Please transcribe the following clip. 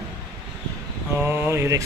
और ये देख।